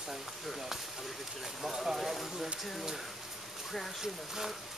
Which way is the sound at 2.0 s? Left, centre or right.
Centre.